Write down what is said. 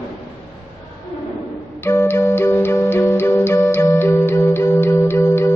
(no speech)